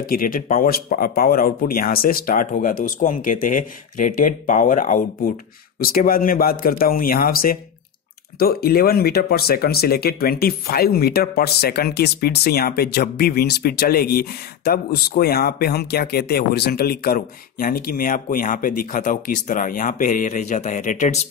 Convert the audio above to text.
कि rated power output यहाँ से स्टार्ट होगा, तो उसको हम कहते हैं rated power output. उसके बाद मैं बात करता हूँ यहाँ से, तो 11 मीटर पर सेकंड से लेके 25 मीटर पर सेकंड की स्पीड से यहाँ पे जब भी विंड स्पीड चलेगी तब उसको यहाँ पे हम क्या कहते हैं, हॉरिजॉन्टली कर्व। यानी कि मैं आपको यहाँ पे दिखाता हूँ किस तरह यहाँ पे रह जाता है रेटेड।